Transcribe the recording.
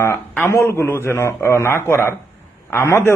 আমলগুলো যেন না করার আমাদের।